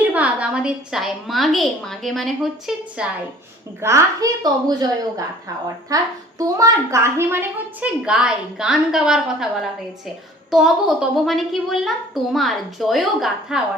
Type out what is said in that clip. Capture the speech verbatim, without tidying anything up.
আশীর্বাদ আমাদের চাই। মাগে, মাগে মানে হচ্ছে চাই। গাহে তব জয় গাথা, অর্থাৎ তোমার, গাহে মানে হচ্ছে গায়, গান গাওয়ার কথা বলা হয়েছে। তব, তব মানে কি বললাম? তোমার, জয় গাথা।